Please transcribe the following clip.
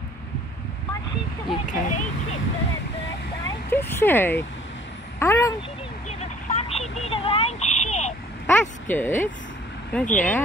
My sister went UK. to Egypt for her birthday. Did she? How long? She didn't give a fuck. She did her own shit. That's good. Bloody hell.